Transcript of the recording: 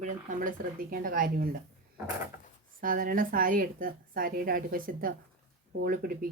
നമ്മൾ ശ്രദ്ധിക്കേണ്ട കാര്യമുണ്ട്. സാധാരണ സാരി എടുത്ത് സാരിയുടെ അടിവശത്ത് ഹോള്.